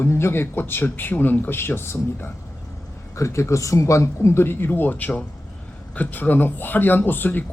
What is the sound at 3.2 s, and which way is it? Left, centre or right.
A man's voice, left.